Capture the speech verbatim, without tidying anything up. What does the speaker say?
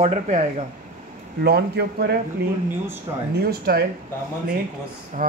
Border पे आएगा, lawn के ऊपर है, plain new style, new style दामन। हाँ।